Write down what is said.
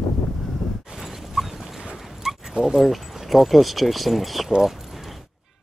Well, there, Coco's chasing the squirrel.